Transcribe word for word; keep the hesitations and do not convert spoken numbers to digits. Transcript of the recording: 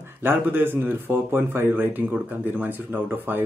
ലാൽ ബ്രദേഴ്സിന് ഒരു four point five rating കൊടുക്കാൻ തീരുമാനിച്ചിട്ടുണ്ട് out of five.